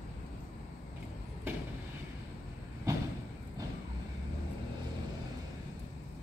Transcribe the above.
(no speech)